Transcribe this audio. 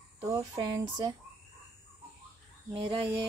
तो फ्रेंड्स, मेरा ये।